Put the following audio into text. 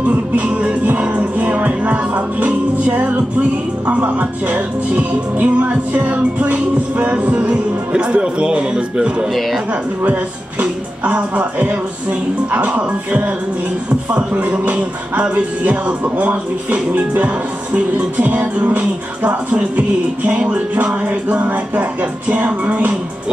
Do the beat again and again right now if I please. Cheddar, please. I'm about my cheddar cheese. Give my cheddar, please, especially. He's still flowing on this bitch though. Yeah. I got the recipe. I hop out everything. I call them felonies. Fuck with me. My bitch is yellow, but orange be fitting me better. Sweeter than tangerine. Glock 23, it came with a drawn hair gun. I got a tambourine.